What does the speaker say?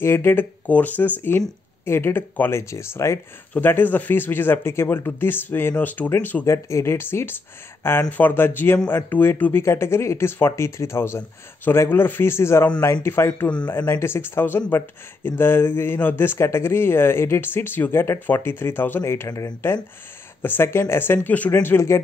Aided courses in aided colleges, right? So that is the fees which is applicable to this, students who get aided seats. And for the GM 2A 2B category, it is 43,000. So regular fees is around 95 to 96,000, but in the this category aided seats you get at 43,810. The second, SNQ students will get